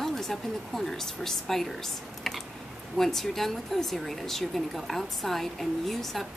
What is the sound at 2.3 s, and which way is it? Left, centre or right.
Typing, centre.